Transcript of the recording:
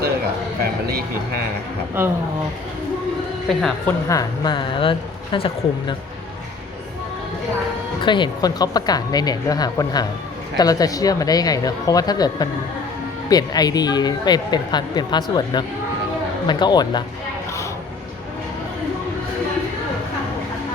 กับ Family คือ 5 ครับ เออ ไปหาคนหารมาก็น่าจะคุ้มนะ เคยเห็นคนเขาประกาศในเน็ตแล้วหาคนหาร แต่เราจะเชื่อมันได้ยังไงเนอะเพราะว่าถ้าเกิดมันเปลี่ยน ID ไปเปลี่ยน password เนอะมันก็อดละ